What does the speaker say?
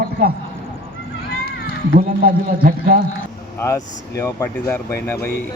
फटका, गोलंदाजीला झटका. आज लेवा पाटीदार बहिणाबाई.